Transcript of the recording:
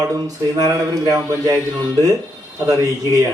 Sreenarayanapuram ഗ്രാമപഞ്ചായത്തിനുണ്ട്. അതറിയിക്കുകയാണ്.